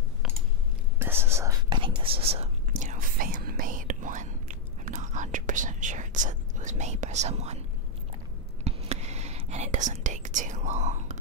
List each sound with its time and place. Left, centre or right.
1.1 s whispering: right
8.6 s whispering: right